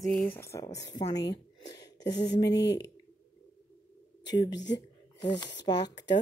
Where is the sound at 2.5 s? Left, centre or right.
Left.